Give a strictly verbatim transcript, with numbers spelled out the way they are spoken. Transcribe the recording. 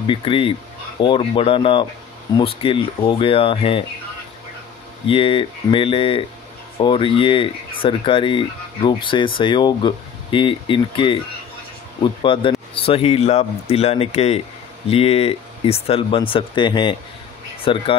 बिक्री और बढ़ाना मुश्किल हो गया है। ये मेले और ये सरकारी रूप से सहयोग ही इनके उत्पादन सही लाभ दिलाने के लिए स्थल बन सकते हैं। सरकार।